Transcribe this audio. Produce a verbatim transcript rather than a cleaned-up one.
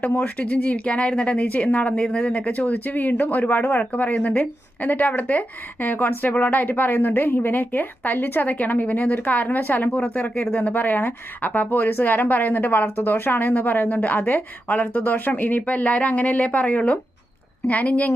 മോഷ്ടിച്ചും ജീവിക്കാനായിരുന്നിട്ട് നീ നടന്നിരുന്നത് എന്നൊക്കെ ചോദിച്ച് വീണ്ടും ഒരുപാട് വഴക്ക് പറയുന്നുണ്ട്. എന്നിട്ട് അവിടുത്തെ കോൺസ്റ്റബിളോടായിട്ട് പറയുന്നുണ്ട്, ഇവനെയൊക്കെ തല്ലിച്ചതയ്ക്കണം, ഇവനെ ഒന്നൊരു കാരണവശാലും പുറത്തിറക്കരുത് എന്ന് പറയാണ്. അപ്പോൾ ആ പോലീസുകാരൻ പറയുന്നുണ്ട് വളർത്തുദോഷമാണ് എന്ന് പറയുന്നുണ്ട്. അതെ, വളർത്തുദോഷം, ഇനിയിപ്പോൾ എല്ലാവരും അങ്ങനെയല്ലേ പറയുള്ളൂ, ഞാൻ ഇനി.